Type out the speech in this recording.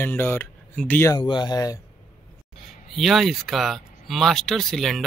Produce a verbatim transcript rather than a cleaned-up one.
Cylinder दिया हुआ है। यह इसका मास्टर सिलेंडर।